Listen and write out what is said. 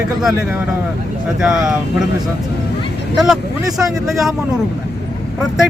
झाले का त्या फडणवीसांचं? त्यांना कोणी सांगितलं की हा मनोरुग्ण आहे? प्रत्येक.